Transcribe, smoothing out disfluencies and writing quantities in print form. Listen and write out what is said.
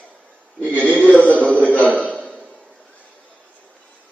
இங்கு நீதியரசர் வந்திருக்கிறார்கள்.